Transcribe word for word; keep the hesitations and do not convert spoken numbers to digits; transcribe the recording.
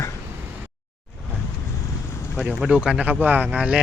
ก็เดี๋ยวมาดูกันนะครับว่างานแรก